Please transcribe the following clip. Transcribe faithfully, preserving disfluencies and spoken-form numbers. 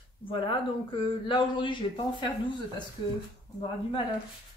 Voilà, donc euh, là aujourd'hui je vais pas en faire douze parce que on aura du mal à,